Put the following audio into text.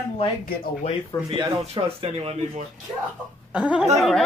Leg, get away from me. I don't trust anyone anymore. I know, right?